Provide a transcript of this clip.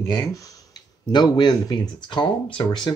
Game. No wind means it's calm, so we're simply